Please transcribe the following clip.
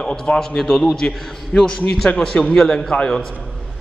odważnie do ludzi, już niczego się nie lękając.